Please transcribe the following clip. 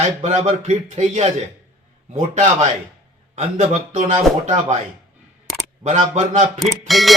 સાહેબ બરાબર ફિટ થઈ ગયા છે. મોટા ભાઈ, અંધભક્તોના મોટા ભાઈ બરાબરના ફિટ થઈ ગયા.